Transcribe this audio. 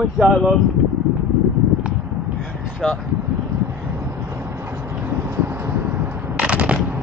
Shiloh. Shot.